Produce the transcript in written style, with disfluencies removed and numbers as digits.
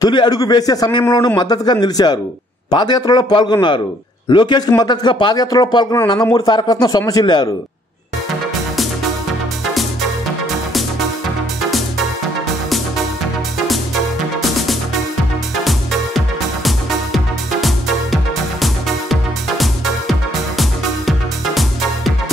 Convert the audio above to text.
తొలి అడుగు వేసే సమయంలోనూ మద్దతుగా నిలిచారు. పాదయాత్రలో పాల్గొన్నారు. లోకేష్కి మద్దతుగా పాదయాత్రలో పాల్గొన్న నందమూరి తారకరత్న సొమ్మసిల్లారు.